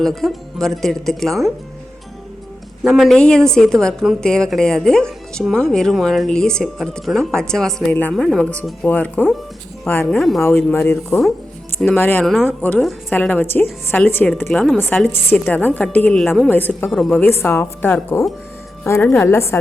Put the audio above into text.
அளவுக்கு வறுத்து எடுத்துக்கலாம். நம்ம நெய் எதுவும் சேர்த்து வறுக்கணும்னு தேவை கிடையாது. சும்மா வெறும் வாணலியே வறுத்துட்டோம்னா பச்சை வாசனை இல்லாமல் நமக்கு சூப்பராக இருக்கும். பாருங்கள், மாவு இது மாதிரி இருக்கும். இந்த மாதிரி ஆனோன்னா ஒரு சலடை வச்சு சலிச்சு எடுத்துக்கலாம். நம்ம சலிச்சு சேர்த்தா தான் கட்டிகள் இல்லாமல் மைசூர் பாக்கு ரொம்பவே சாஃப்டாக இருக்கும். அதனால் நல்லா.